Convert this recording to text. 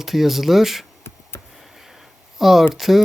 Yazılır. Artı.